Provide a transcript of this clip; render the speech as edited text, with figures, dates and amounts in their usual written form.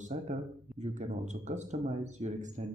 Setup, you can also customize your extended.